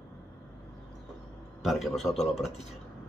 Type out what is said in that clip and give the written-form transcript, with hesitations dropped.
Para que vosotros lo practiquéis.